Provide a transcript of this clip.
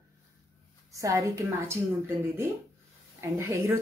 శారీకి మ్యాచింగ్ ఉంటుంది ఇది. And hair.